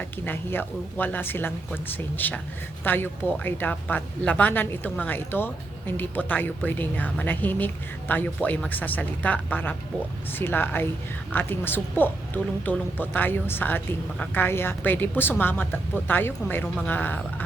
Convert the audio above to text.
Kinahiya o wala silang konsensya. Tayo po ay dapat labanan itong mga ito. Hindi po tayo pwedeng manahimik. Tayo po ay magsasalita para po sila ay ating masugpo. Tulong-tulong po tayo sa ating makakaya. Pwede po sumama po tayo kung mayroong mga